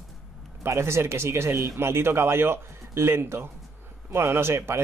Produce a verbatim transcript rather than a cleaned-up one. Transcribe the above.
Parece ser que sí, que es el maldito caballo lento. Bueno, no sé, parece.